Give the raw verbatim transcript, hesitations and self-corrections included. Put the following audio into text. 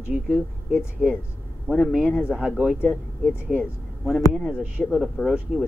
Jiku, it's his. When a man has a Hagoita, it's his. When a man has a shitload of Feroshki with